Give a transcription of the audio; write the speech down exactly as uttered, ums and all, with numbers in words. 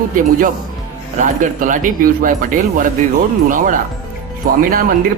તે મુજબ રાજગઢ તલાટી પિયુષભાઈ પટેલ, વરદરી રોડ, લુણાવાડા, સ્વામિનારાયણ મંદિર.